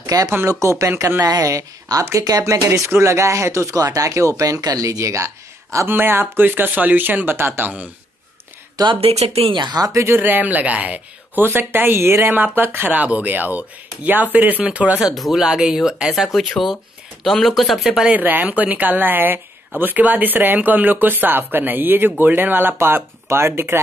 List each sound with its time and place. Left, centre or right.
0.0 s speech: right
0.5 s speech: right
1.2 s speech: right
2.4 s speech: right
2.9 s speech: right
5.9 s speech: right
7.6 s speech: right
8.8 s speech: right
10.0 s speech: right
11.4 s speech: right
15.1 s speech: centre
15.4 s speech: centre
17.3 s speech: centre
18.0 s speech: right